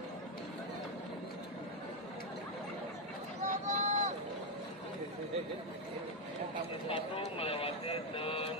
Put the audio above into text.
Satu melewati.